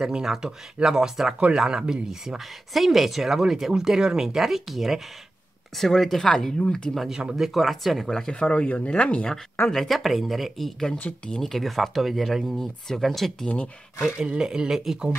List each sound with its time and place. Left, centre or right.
0.0 s speech: centre
7.1 s speech: centre
8.3 s speech: left
9.7 s speech: centre
11.2 s speech: centre
11.5 s speech: centre
12.5 s speech: centre
13.5 s speech: left
14.0 s speech: centre